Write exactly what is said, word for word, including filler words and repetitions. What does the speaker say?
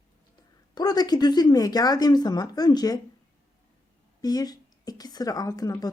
Buradaki düz ilmeğe geldiğim zaman önce bir iki sıra altına